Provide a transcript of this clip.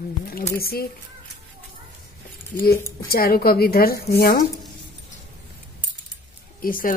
अब इसी ये चारों को अब इधर भी हम इस तरह।